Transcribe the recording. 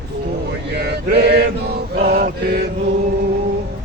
Ту єдину хатину.